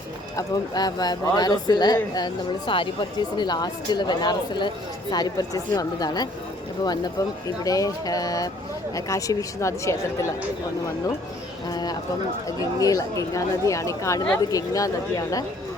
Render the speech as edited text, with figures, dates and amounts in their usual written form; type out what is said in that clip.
അപ്പം ബനാറസിൽ നമ്മൾ സാരി പർച്ചേസിന് ലാസ്റ്റിൽ ബനാറസിൽ സാരി പർച്ചേസിന് വന്നതാണ്. അപ്പോൾ വന്നപ്പം ഇവിടെ കാശി വിശ്വനാഥ് ക്ഷേത്രത്തിൽ ഒന്ന് വന്നു. അപ്പം ഗംഗാ നദിയാണ് ഈ കാണുന്നത്, ഗംഗാ നദിയാണ്.